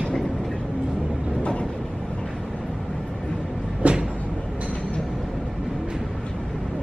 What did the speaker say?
(no speech)